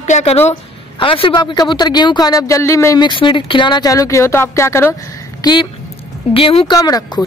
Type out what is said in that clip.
क्या करो, अगर सिर्फ आपके कबूतर गेहूं खाने, आप जल्दी में मिक्स फीड खिलाना चालू किए हो तो आप क्या करो कि गेहूं कम रखो।